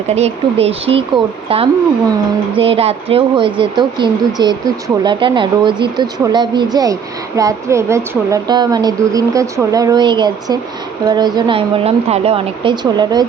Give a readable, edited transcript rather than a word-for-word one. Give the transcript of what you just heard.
তরকারি একটু বেশিই করতাম, যে রাত্রেও হয়ে যেত, কিন্তু যেহেতু ছোলাটা না রোজই তো ছোলা ভিজাই রাত্রে, এবার ছোলাটা মানে দুদিনকার ছোলা রয়ে গেছে, এবার ওই জন্য আমি বললাম তাহলে অনেকটাই ছোলা রয়েছে।